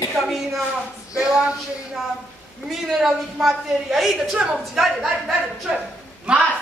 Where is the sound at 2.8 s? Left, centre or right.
Centre.